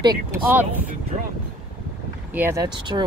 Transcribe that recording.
Big puff. People stoned and drunk. Yeah, that's true.